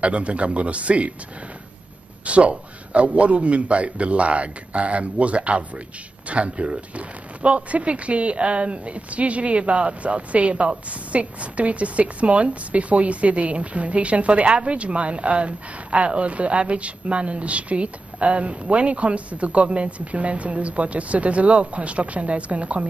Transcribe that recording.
I don't think I'm going to see it. So, what do we mean by the lag, and what's the average time period here? Well, typically, it's usually about, I'd say about 3 to 6 months before you see the implementation. For the average man, or the average man on the street, when it comes to the government implementing this budget, so there's a lot of construction that is going to come.